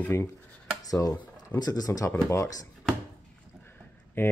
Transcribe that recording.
So I'm gonna set this on top of the box.